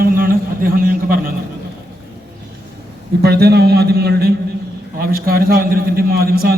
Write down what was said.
എന്നാണ് അദ്ദേഹം ഞങ്ങൾക്ക് പറഞ്ഞത്. ഇപ്പോഴത്തെ നവമാധ്യമങ്ങളുടെയും ആവിഷ്കാര സ്വാതന്ത്ര്യത്തിന്റെയും മാധ്യമ.